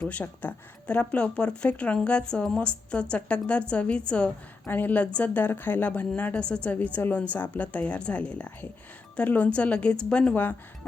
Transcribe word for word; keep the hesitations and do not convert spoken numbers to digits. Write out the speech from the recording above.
शकता. तर आपलं परफेक्ट रंगाचं, मस्त चटकदार चवीचं आणि लज्जतदार, खायला भन्नाट असं चवीचं लोणचं आपलं तयार झालेलं आहे. तर लोणचं लगेच बनवा.